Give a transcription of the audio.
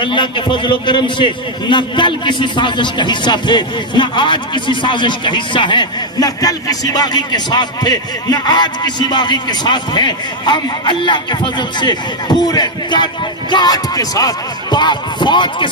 अल्लाह के फजल करम से न कल किसी साजिश का हिस्सा थे, न आज किसी साजिश का हिस्सा है, न कल किसी बागी के साथ थे, न आज किसी बागी के साथ हैं। हम अल्लाह के फजल से पूरे काट के साथ पाक फौज के।